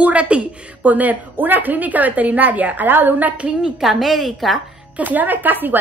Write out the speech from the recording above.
Ocurre a ti poner una clínica veterinaria al lado de una clínica médica que se llame casi igual?